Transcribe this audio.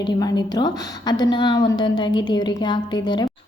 Ready ಮಾಡಿದರು. ಅದನ್ನು ಒಂದೊಂದಾಗಿ ದೇವರಿಗೆ ಹಾಕ್ತಿದ್ದಾರೆ.